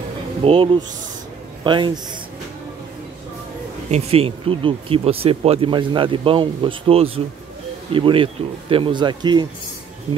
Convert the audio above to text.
Bolos, pães, enfim, tudo que você pode imaginar de bom, gostoso e bonito. Temos aqui.